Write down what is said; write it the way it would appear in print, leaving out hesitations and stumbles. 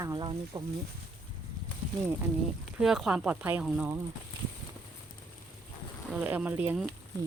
ของเรานี่กรงนี้ นี่อันนี้เพื่อความปลอดภัยของน้อง เราเลยเอามาเลี้ยงนี่